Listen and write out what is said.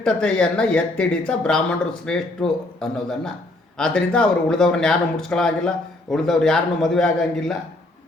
ಶ್ರೇಷ್ಠತೆಯನ್ನು ಎತ್ತಿಡಿತ ಬ್ರಾಹ್ಮಣರು ಶ್ರೇಷ್ಠರು ಅನ್ನೋದನ್ನು. ಆದ್ದರಿಂದ ಅವರು ಉಳಿದವ್ರನ್ನ ಯಾರನ್ನೂ ಮುಟ್ಸ್ಕೊಳ್ಳೋ ಹಾಗಿಲ್ಲ, ಉಳಿದವ್ರು ಯಾರನ್ನೂ ಮದುವೆ ಆಗಂಗಿಲ್ಲ.